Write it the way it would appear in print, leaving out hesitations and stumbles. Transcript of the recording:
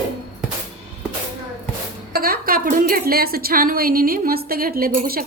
बघा, कापडून घेतलंय असं छान वहिनीने मस्त घेतलंय, बघू शकता.